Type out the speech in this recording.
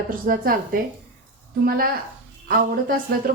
तर सुद्धा चालते. तुम्हाला आवडत असलं तर.